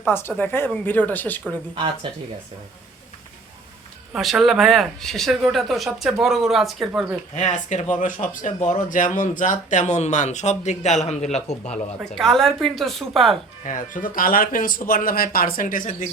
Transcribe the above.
পাঁচটা দেখাই এবং ভিডিওটা শেষ করে দিই। আচ্ছা ঠিক আছে ভাই। মাশাআল্লাহ ভাইয়া, শেষের গরুটা তো সবচেয়ে বড় গরু আজকের পর্বে। হ্যাঁ, আজকের পর্বে সবচেয়ে বড়, যেমন জাত তেমন মান, সব দিক দিয়ে আলহামদুলিল্লাহ খুব ভালো বাচ্চা। কালার প্রিন্ট তো সুপার। হ্যাঁ, শুধু colour print super না ভাই, পার্সেন্টেজের দিক।